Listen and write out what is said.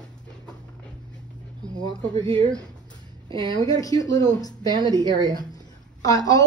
Walk over here, and we got a cute little vanity area. I